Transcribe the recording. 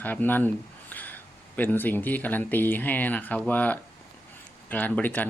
ครับ นั่น เป็นสิ่งที่การันตีให้นะครับว่าการบริการ